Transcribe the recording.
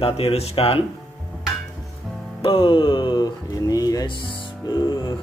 Kita tiriskan. Ini guys.